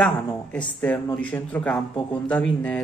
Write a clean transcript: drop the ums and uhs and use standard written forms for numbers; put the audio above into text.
Cano esterno di centrocampo con David.